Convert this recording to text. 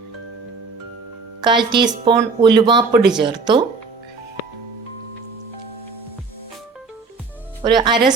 1/4 teaspoon ഉലുവാപ്പൊടി ചേർത്തു. ഒരു അര